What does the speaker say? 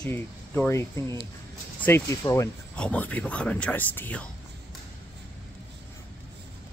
Dory thingy. Safety for when homeless people come and try to steal.